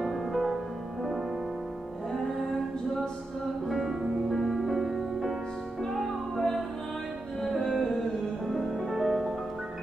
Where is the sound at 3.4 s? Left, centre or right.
Centre.